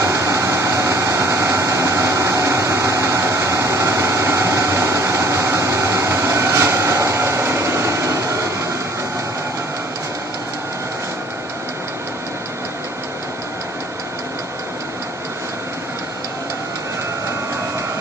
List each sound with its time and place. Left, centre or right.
0.0 s vehicle: right